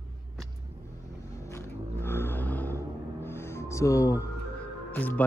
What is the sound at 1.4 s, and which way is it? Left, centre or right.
Vehicle, centre.